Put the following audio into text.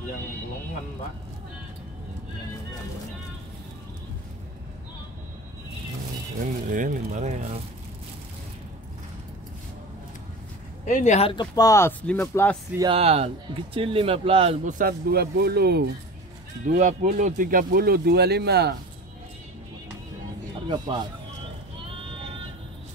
Yang lengan, Pak. Yang lengan. Ini 5 real. Ini harga pas 15 rial, kecil 15, besar 20, 20, 30, 25. Harga pas.